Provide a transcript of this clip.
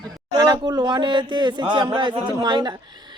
খানাকুল ওয়ানেতে এসেছি, আমরা এসেছি মাইনা।